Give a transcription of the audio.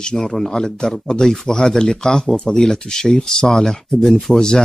نور على الدرب. وضيف هذا اللقاء هو فضيلة الشيخ صالح بن فوزان.